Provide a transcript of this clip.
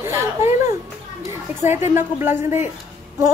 Ayun na. Excited na ako, vlogs. Hindi.